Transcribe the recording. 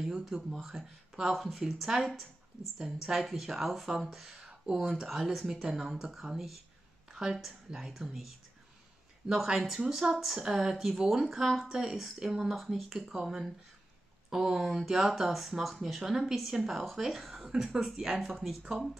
YouTube mache, brauchen viel Zeit, ist ein zeitlicher Aufwand und alles miteinander kann ich halt leider nicht. Noch ein Zusatz, die Wohnkarte ist immer noch nicht gekommen und ja, das macht mir schon ein bisschen Bauchweh, dass die einfach nicht kommt.